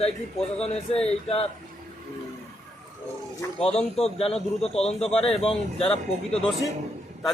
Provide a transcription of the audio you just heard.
চাইছি প্রশাসন এসে এইটা তদন্ত যেন দ্রুত তদন্ত করে এবং যারা প্রকৃত দোষী।